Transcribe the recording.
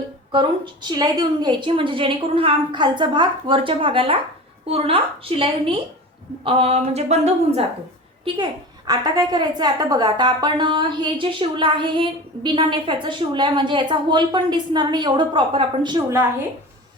करून शिलाई देऊन घ्यायची, म्हणजे जेणेकरून हा खालचा भाग वरच्या भागाला पूर्ण शिलाईनी म्हणजे बंद होऊन जातो. ठीक आहे. आता काय करायचं आहे, आता बघा, आता आपण हे जे शिवलं आहे हे बिना नेफ्याचं शिवलं आहे, म्हणजे याचा होल पण दिसणार नाही एवढं प्रॉपर आपण शिवलं आहे.